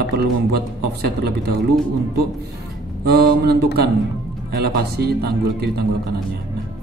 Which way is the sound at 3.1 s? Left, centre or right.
Right.